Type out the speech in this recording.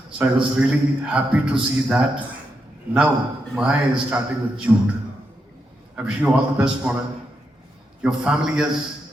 So I was really happy to see that. Now, Maya is starting with Jude. I wish you all the best, മോളെ. Your family has